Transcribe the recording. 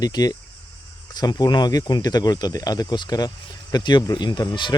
ಅಡಿಕೆ ಸಂಪೂರ್ಣವಾಗಿ ಕುಂಠಿತಗೊಳ್ತದೆ. ಅದಕ್ಕೋಸ್ಕರ ಪ್ರತಿಯೊಬ್ಬರು ಇಂಥ ಮಿಶ್ರ.